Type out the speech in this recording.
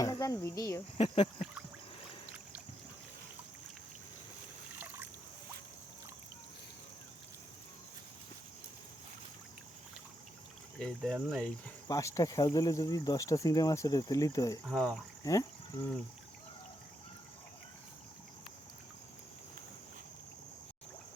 যান ভিডিও। এই দেন এই। পাঁচটা খেয়াল দিলে যদি 10টা চিংড়ি মাছ ওঠে তাহলেই তো হয়। হ্যাঁ। হ্যাঁ। হুম।